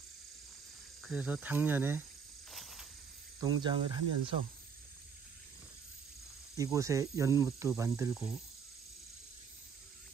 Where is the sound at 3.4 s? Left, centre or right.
Centre.